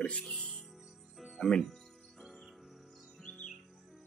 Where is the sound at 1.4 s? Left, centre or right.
Centre.